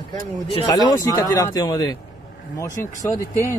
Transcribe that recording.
Чӣ хали мошин кати рафти омадӣ? Мошин кушоди тен.